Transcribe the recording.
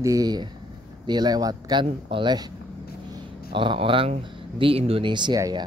Dilewatkan oleh orang-orang di Indonesia ya.